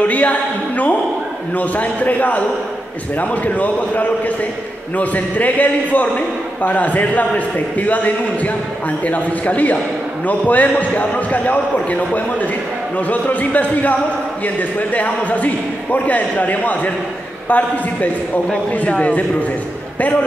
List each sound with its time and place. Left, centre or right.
0.0 s a man's voice: left